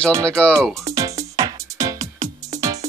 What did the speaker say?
On the go.